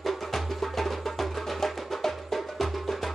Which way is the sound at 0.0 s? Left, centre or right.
Centre.